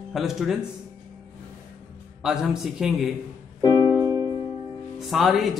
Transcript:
Hello students, आज हम सीखेंगे सारे।